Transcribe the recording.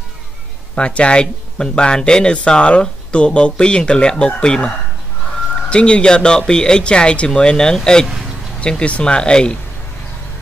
បាទចែកមិនបានទេនៅសល់តួបូក2យើងតម្លាក់បូក2មកអញ្ចឹងយើងយកដក 2x ចែកជាមួយនឹង x អញ្ចឹងគឺស្មើ a។